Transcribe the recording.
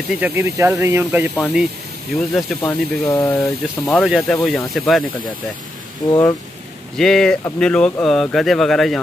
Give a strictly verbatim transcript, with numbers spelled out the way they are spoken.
जितनी चक्की भी चल रही है उनका ये पानी यूज़लेस जो पानी जो इस्तेमाल हो जाता है वो यहाँ से बाहर निकल जाता है। और ये अपने लोग गधे वगैरह यहाँ।